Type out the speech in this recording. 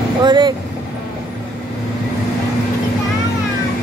वो देख।